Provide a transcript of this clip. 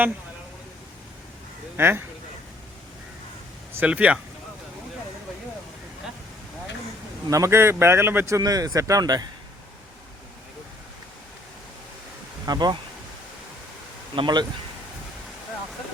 സെൽഫിയാ? നമുക്ക് ബാഗെല്ലാം വെച്ചൊന്ന് സെറ്റാവണ്ടേ? അപ്പോൾ നമ്മൾ.